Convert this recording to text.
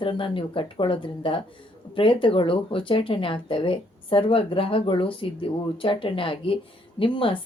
ನೀವು ಕಟ್ಕೊಳ್ಳೋದ್ರಿಂದ ಪ್ರೇತಗಳು ಉಚ್ಚಾಟನೆ ಆಗ್ತವೆ. ಸರ್ವ ಗ್ರಹಗಳು ಸಿದ್ಧಿ ಉಚ್ಚಾಟನೆ ಆಗಿ ನಿಮ್ಮ.